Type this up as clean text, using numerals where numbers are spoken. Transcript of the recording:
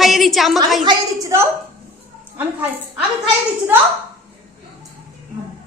খাইয়ে দিচ্ছি, আম্মা খাইয়ে দিচ্ছি, দাও। আমি খাইয়ে দিচ্ছি, দাও।